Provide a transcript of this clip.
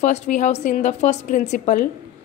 First we have seen the first principle.